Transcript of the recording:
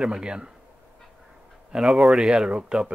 Again. And I've already had it hooked up.